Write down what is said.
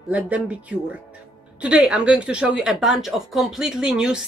Let them be cured. Today I'm going to show you a bunch of completely new